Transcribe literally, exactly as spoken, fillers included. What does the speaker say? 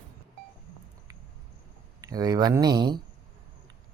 ఇవన్నీ.